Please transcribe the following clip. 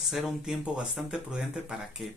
Hacer un tiempo bastante prudente para que